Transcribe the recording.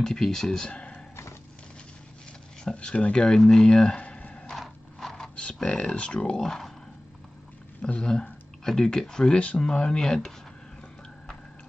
Pieces. That's going to go in the spares drawer. As I do get through this, and I only had